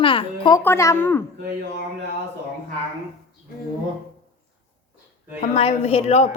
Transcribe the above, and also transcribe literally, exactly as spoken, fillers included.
น่ะ โคกก็ดำ เคยยอมแล้วสองครั้ง โอ้ เคยยอม ทำไมเห็นรอบ